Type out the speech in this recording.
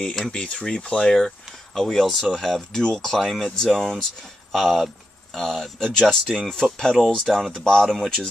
MP3 player. We also have dual climate zones, adjusting foot pedals down at the bottom, which is